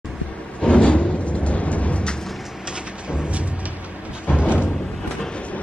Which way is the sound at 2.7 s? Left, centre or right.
Right.